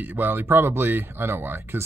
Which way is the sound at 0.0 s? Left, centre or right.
Right.